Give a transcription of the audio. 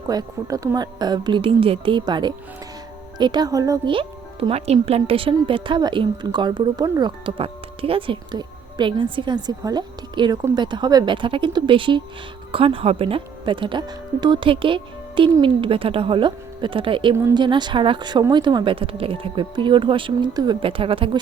কয়েক ফোঁটা তোমার ব্লিডিং যেতেই পারে। এটা হলো গিয়ে তোমার ইমপ্লান্টেশন ব্যথা বা গর্ভরোপণ রক্তপাত, ঠিক আছে? তো প্রেগনেন্সি কনসিভ হলে ঠিক এরকম ব্যথা হবে। ব্যথাটা কিন্তু বেশিক্ষণ হবে না, ব্যথাটা 2 থেকে 3 মিনিট ব্যথাটা হলো। ব্যথাটা এমন যে না সারা সময় তোমার ব্যথাটা লেগে থাকবে। পিরিয়ড হওয়ার সময় কিন্তু ব্যথাটা থাকবে।